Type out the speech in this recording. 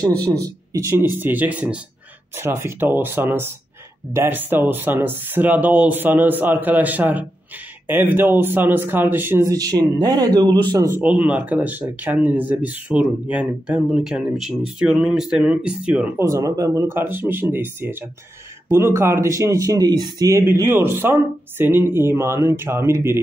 İçin isteyeceksiniz. Trafikte olsanız, derste olsanız, sırada olsanız arkadaşlar, evde olsanız kardeşiniz için, nerede olursanız olun arkadaşlar, kendinize bir sorun. Yani ben bunu kendim için istiyor muyum, istemiyor muyum? İstiyorum. O zaman ben bunu kardeşim için de isteyeceğim. Bunu kardeşin için de isteyebiliyorsan senin imanın kamil bir.